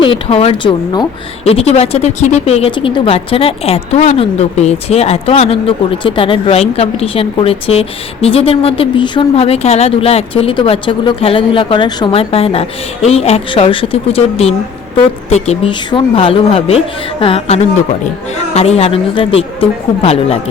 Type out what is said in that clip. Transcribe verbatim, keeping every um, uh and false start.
Late হওয়ার জন্য এদিকে বাচ্চাদের খিদে পেয়ে গেছে, কিন্তু বাচ্চারা এত আনন্দ পেয়েছে, এত আনন্দ করেছে, তারা ড্রয়িং কম্পিটিশান করেছে, নিজেদের মধ্যে ভীষণভাবে খেলাধুলা। অ্যাকচুয়ালি তো বাচ্চাগুলো খেলাধুলা করার সময় পায় না, এই এক সরস্বতী পুজোর দিন প্রত্যেকে ভীষণ ভালোভাবে আনন্দ করে, আর এই আনন্দটা দেখতেও খুব ভালো লাগে।